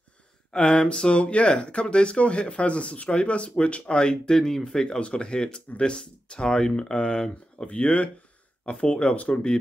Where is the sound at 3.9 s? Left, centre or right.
Left.